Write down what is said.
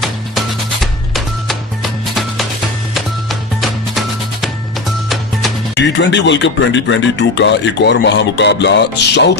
T20 world cup 2022 का एक और महामुकाबला साउथ।